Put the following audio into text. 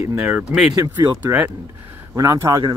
In there made him feel threatened. When I'm talking about